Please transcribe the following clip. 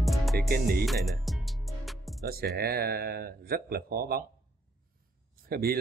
thì cái nỉ này nè nó sẽ rất là khó bóng. Bị.